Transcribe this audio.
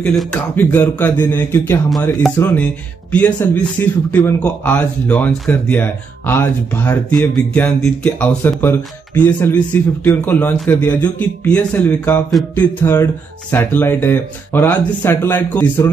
के लिए काफी गर्व का दिन है, क्योंकि हमारे इसरो ने PSLV C-51 को आज लॉन्च कर दिया है। आज भारतीय विज्ञान दिन के अवसर पर PSLV C-51 को लॉन्च कर दिया, जो कि PSLV का 53rd satellite है। और आज जिस सैटेलाइट को इसरो